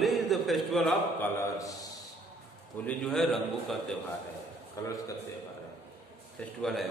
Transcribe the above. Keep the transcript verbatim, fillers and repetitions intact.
Is the festival of colours. Holi जो है रंगों का त्यौहार है, कलर्स का त्यौहार है, फेस्टिवल है।